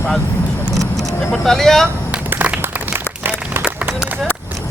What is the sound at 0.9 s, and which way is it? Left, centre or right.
Speech, centre.